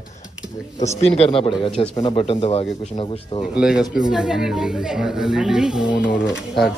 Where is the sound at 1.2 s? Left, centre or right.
Centre.